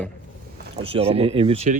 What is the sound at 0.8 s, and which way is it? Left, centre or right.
Speech, right.